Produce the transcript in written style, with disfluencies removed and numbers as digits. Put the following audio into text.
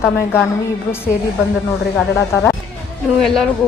ಆಮೇಲೆ ಗಾನ್ವಿ ಇಬ್ರು ಸೇರಿ ಬಂದ್ರು ನೋಡ್ರಿ, ಈಗ ಆಟಾಡತ್ತಾರ. ನೀವು ಎಲ್ಲರೂ.